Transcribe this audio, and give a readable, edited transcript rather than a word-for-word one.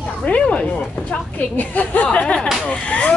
Really? Shocking.